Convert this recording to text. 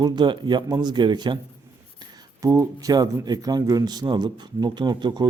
Burada yapmanız gereken bu kağıdın ekran görüntüsünü alıp nokta nokta